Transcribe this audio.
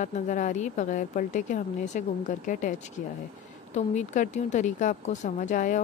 नज़र आ रही है, बग़ैर पलटे के हमने इसे गुम करके अटैच किया है। तो उम्मीद करती हूँ तरीका आपको समझ आया।